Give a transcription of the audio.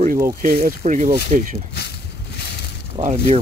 That's a pretty good location. A lot of deer.